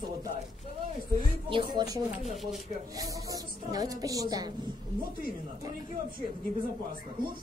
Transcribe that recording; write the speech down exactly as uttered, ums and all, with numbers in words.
Вот так. Их очень много. Давайте посчитаем. Вот именно. Турники вообще это небезопасно. Лучше.